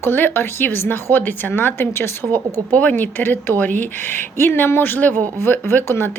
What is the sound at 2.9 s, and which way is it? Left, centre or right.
A woman's voice, left.